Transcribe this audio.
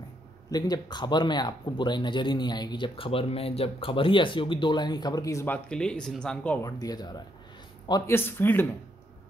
लेकिन जब खबर में आपको बुराई नज़र ही नहीं आएगी, जब खबर ही ऐसी होगी, दो लाइन की खबर की इस बात के लिए इस इंसान को अवार्ड दिया जा रहा है। और इस फील्ड में।